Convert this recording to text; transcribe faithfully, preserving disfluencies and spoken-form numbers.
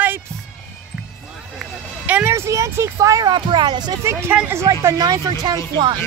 And there's the antique fire apparatus. I think Kent is like the ninth or tenth one.